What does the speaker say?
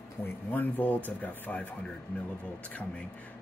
0.1 volts. I've got 500 millivolts coming.